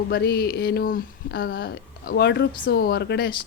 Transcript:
ಬರೀ ಏನು ವಾರ್ಡ್ರೂಬ್ಸು ಹೊರಗಡೆ.